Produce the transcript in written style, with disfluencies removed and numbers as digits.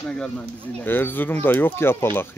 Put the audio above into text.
Gelme biziyle. Erzurum'da yok yapalak.